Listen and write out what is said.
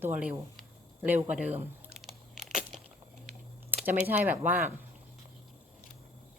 ตัวเร็ว เร็วกว่าเดิม จะไม่ใช่แบบว่า